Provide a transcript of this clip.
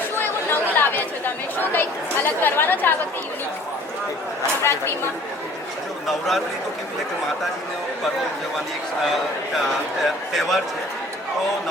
શું એવું નવું લાવ્યા છો તમે? શું કંઈક અલગ કરવાનો છે આ વખતે યુનિક નવરાત્રીમાં? જો, નવરાત્રિ તો કેવું છે કે માતાજીનો પર્વ ઉજવવાની એક તહેવાર છે, તો.